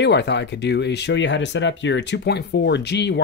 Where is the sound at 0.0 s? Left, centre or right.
Left.